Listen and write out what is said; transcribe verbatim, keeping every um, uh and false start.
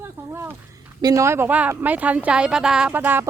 ของเรา มีน้อยบอกว่าไม่ทันใจป้าดาป้าดา